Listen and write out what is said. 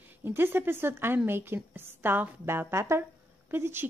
In this episode, I'm making stuffed bell pepper with a chicken.